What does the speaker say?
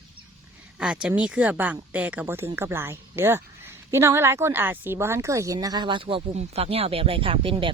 อาจจะมีเครือบ้างแต่ก็บ่ถึงกับหลายเด้อ พี่น้องหลายๆคนอาจสิบ่ทันเคยเห็นนะคะ ว่าถั่วพุ่มฝักยาวแบบไร้ข้างเป็นแบบ